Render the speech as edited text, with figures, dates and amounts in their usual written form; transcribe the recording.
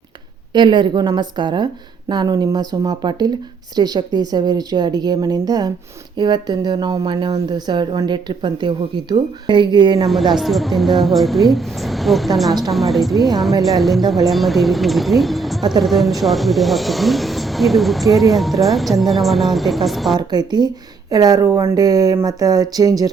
ಎಲ್ಲರಿಗೂ ನಮಸ್ಕಾರ. ನಾನು ನಿಮ್ಮ ಸುಮಾ ಪಾಟೀಲ್, ಶ್ರೀ ಶಕ್ತಿ ಸವಿರುಚಿ ಅಡಿಗೆ ಮನೆಯಿಂದ. ಇವತ್ತೊಂದು ನಾವು ಮೊನ್ನೆ ಒಂದು one day trip ಅಂತ ಹೋಗಿದ್ದು. ಬೆಳಿಗ್ಗೆ ನಮ್ಮ ದಾಸ್ತಿ ವಕ್ತಿಯಿಂದ ಹೊರಟ್ವಿ. ಹೋಗ್ತಾ ನಾಷ್ಟ ಮಾಡಿದ್ವಿ. ಆಮೇಲೆ ಅಲ್ಲಿಂದ ಹೊಳೆಯಮ್ಮ ದೇವಿಗೆ ಹೋಗಿದ್ವಿ. ಆ ಥರದ್ದು ಒಂದು ಶಾರ್ಟ್ ವಿಡಿಯೋ ಹಾಕಿದ್ವಿ. ಇದು ಹುಕ್ಕೇರಿ ಹತ್ರ ಚಂದನವನ ಅಂತ ಕಾಸ್ ಪಾರ್ಕ್ ಐತಿ. ಎಲ್ಲರೂ ಒನ್ ಡೇ ಮತ್ತು ಚೇಂಜ್.